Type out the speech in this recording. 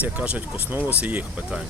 Як кажуть, коснулося їх питань.